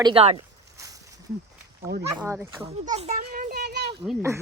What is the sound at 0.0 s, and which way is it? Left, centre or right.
Speech, right.